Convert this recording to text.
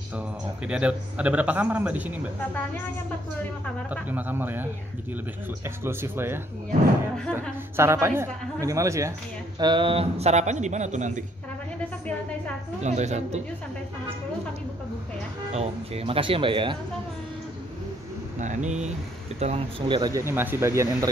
Tuh, oke, dia ada berapa kamar Mbak di sini Mbak? Totalnya hanya 45 kamar, Pak. 45 kamar ya. Iya. Jadi lebih eksklusif lah ya. Iya. Sarapannya minimalis ya. Iya. Sarapannya di mana tuh nanti? Sarapannya besok di lantai 1. Lantai 1. Jam 7 sampai setengah 10 kami buka buffet ya. Oke, makasih ya Mbak ya. Sama-sama. Nah, ini kita langsung lihat aja, ini masih bagian interior.